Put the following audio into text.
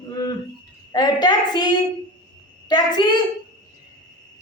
Taxi, taxi.